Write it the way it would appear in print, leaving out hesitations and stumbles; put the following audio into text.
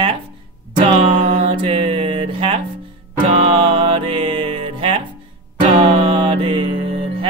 Half, dotted half, dotted half, dotted.